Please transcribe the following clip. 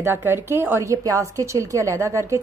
करके और ये प्याज के छिलके अलहदा करके।